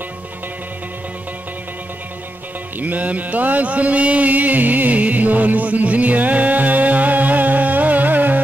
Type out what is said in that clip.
إمام طاسميت نونس دنيا.